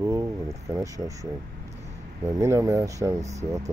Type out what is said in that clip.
ומתקני שעשועים. וימינה מהשם לסירת.